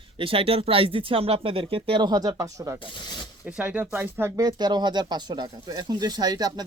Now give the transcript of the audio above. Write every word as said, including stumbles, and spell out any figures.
এই শাড়িটার প্রাইস দিচ্ছি আমরা আপনাদেরকে তেরো হাজার পাঁচশো টাকা। এই শাড়িটার প্রাইস থাকবে তেরো হাজার পাঁচশো টাকা। তো এখন যে শাড়িটা আপনাদের